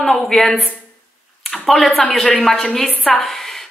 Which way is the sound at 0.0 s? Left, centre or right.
Centre.